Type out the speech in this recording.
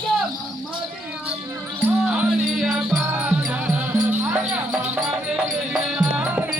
ஆடிய பாத.